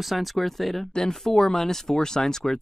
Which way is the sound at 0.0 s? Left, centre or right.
Centre.